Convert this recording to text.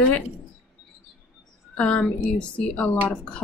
You see a lot of